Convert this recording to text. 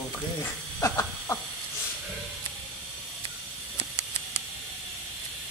Kontrèr.